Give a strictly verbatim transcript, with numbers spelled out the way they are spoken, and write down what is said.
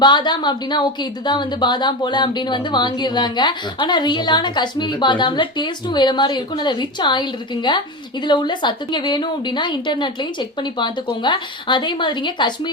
பாதாம் அப்படின்னா ஓகே, இதுதான் வந்து பாதாம் போல அப்படின்னு வந்து வாங்கிடுறாங்க. ஆனா ரியலான காஷ்மீரி பாதாம்ல டேஸ்ட்டும் வேற மாதிரி இருக்கும். நல்ல ரிச் ஆயில் இருக்குங்க. இதுல உள்ள சத்துங்க வேணும் அப்படின்னா இன்டர்நெட்லயும் செக் பண்ணி பாத்துக்கோங்க. அதே மாதிரிங்க காஷ்மீர்.